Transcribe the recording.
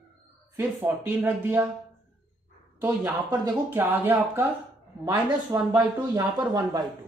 फिर 14 रख दिया। तो यहां पर देखो क्या आ गया आपका -1/2, यहां पर 1/2।